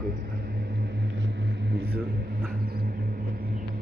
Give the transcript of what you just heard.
水。